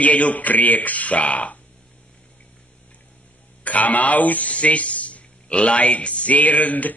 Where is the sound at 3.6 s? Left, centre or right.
Left.